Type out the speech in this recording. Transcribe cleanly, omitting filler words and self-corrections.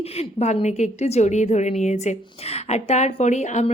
ভাগ্নেকে একটু জড়িয়ে ধরে নিয়েছে। আর তারপরেই আমরা।